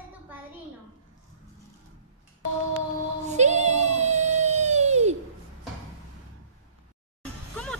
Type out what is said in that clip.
Tu padrino. ¡Sí! ¿Cómo?